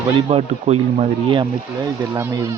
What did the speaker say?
வழிபாட்டு கோயில் மாதிரியே அமைப்பில் இது எல்லாமே.